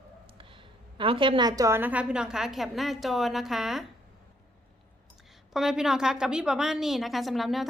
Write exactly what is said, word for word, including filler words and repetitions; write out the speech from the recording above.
เอาแคปหน้าจอนะคะ พี่น้องคะแคปหน้าจอนะคะ พ่อแม่พี่น้องคะกับพี่ประมาณนี้นะคะสำหรับแนว